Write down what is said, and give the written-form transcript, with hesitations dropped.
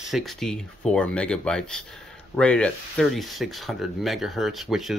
64 megabytes, rated at 3600 megahertz, which